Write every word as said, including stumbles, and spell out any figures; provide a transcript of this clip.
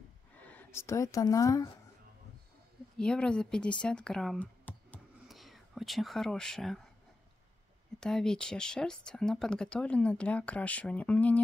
Стоит она евро за пятьдесят грамм. Очень хорошая. Это овечья шерсть, она подготовлена для окрашивания. У меня нет.